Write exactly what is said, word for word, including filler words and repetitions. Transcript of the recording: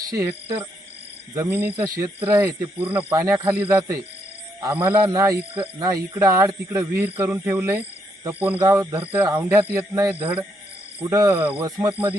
पाचशे हेक्टर जमिनीचं क्षेत्र आहे, ते पूर्ण पाण्याखाली जाते. आम्हाला ना इक ना इकडं आड तिकडं विहीर करून ठेवलंय. तपोनगाव धरतं औंढ्यात येत नाही, धड कुठं वसमतमध्ये.